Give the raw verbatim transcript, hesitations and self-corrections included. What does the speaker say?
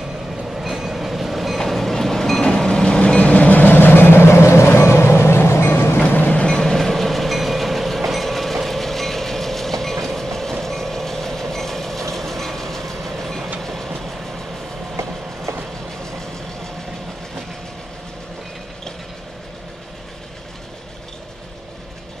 (no speech)